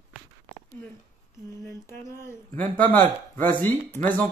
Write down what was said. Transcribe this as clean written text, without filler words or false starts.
Même pas mal. Même pas mal. Vas-y, mets-en.